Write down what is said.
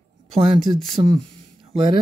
Planted some lettuce.